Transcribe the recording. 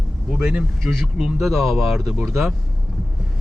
Bu benim çocukluğumda da vardı burada.